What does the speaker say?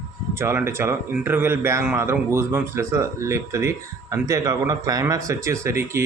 చాలా అంటే చాలా. ఇంటర్వెల్ బ్యాంగ్ మాత్రం గూస్ బంప్స్ లేపుతుంది. అంతేకాకుండా క్లైమాక్స్ వచ్చేసరికి.